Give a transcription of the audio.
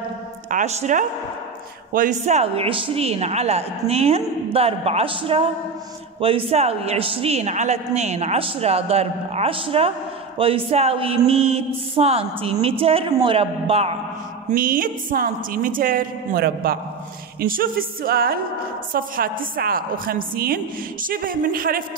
10 ويساوي 20 على 2 ضرب 10 ويساوي 20 على 2 10 ضرب 10 ويساوي 100 سنتيمتر مربع. 100 سنتيمتر مربع. نشوف السؤال صفحة 59. شبه منحرف.